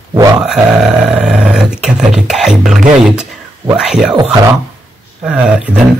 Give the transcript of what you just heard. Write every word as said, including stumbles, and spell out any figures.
وكذلك حي بالقايد وأحياء أخرى. إذن.